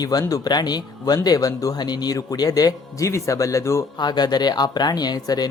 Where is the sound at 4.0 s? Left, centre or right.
Left.